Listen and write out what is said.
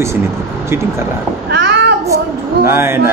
किसी नहीं देखा, चीटिंग कर रहा है। नहीं।